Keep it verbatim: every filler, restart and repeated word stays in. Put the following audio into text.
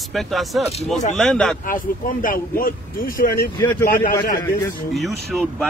Respect ourselves. You must learn that. As we come down, what do you show any bad action against you? You showed bad.